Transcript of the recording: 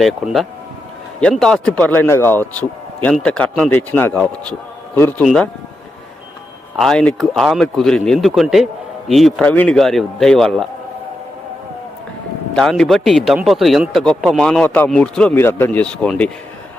లేకుండా ఎంత ఆస్తి పరులైనా కావచ్చు, ఎంత కట్నం తెచ్చినా కావచ్చు, కుదురుతుందా? ఆమె కుదిరింది. ఎందుకంటే ఈ ప్రవీణ్ గారి దయ వల్ల. దాన్ని బట్టి ఈ దంపతులు ఎంత గొప్ప మానవతా మూర్తులో మీరు అర్థం చేసుకోండి.